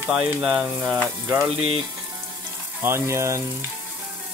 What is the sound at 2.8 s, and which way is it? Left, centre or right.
Speech, right.